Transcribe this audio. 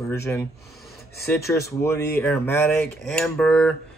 Version. Citrus, woody, aromatic, amber.